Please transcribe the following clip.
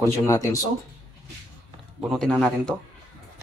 Consume natin. So, bunutin na natin to.